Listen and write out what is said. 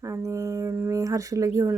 आणि मी हर्षूला घेऊन.